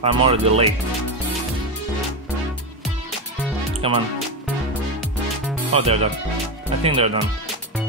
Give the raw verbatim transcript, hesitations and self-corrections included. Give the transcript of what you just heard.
I'm already late. Come on. Oh, they're done. I think they're done.